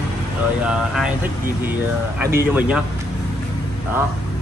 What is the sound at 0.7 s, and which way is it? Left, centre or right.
Speech, centre.